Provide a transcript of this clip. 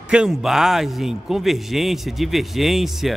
Cambagem, convergência, divergência.